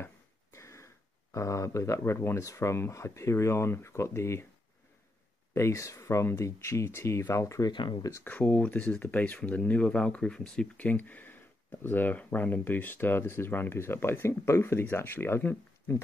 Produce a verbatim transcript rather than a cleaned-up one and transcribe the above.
Uh, I believe that red one is from Hyperion. We've got the base from the G T Valkyrie. I can't remember what it's called. This is the base from the newer Valkyrie from Super King. That was a random booster. This is random booster. But I think both of these actually, I haven't